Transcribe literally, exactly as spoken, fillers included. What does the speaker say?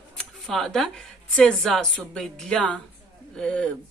Фада — це засоби для е,